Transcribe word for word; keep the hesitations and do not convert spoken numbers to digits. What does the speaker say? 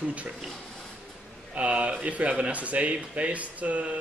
Too tricky. Uh, if we have an S S A-based uh,